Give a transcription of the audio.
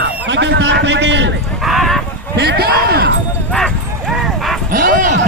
పక్కన సార్ పైకి. కేక! ఆ!